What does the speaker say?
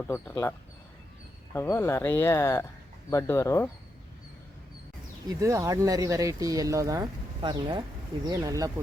போட்டு விட்டுறலாம். அப்போ நிறைய பட்டு வரும். இது ordinary variety yellow தான் பாருங்கள். இதே நல்லா.